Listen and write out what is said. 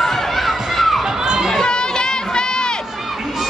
Go, Yasmin!